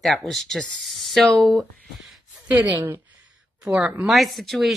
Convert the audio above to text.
That was just so fitting for my situation.